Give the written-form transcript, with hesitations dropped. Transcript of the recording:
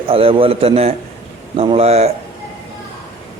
അതേപോലെ തന്നെ നമ്മളെ.